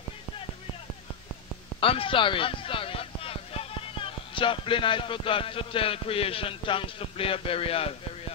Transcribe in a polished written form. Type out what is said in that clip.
I'm sorry. Chaplain, I forgot to tell creation thanks to play a burial.